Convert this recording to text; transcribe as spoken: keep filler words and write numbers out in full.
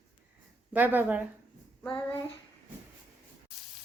Bye bye Bala. Bye bye.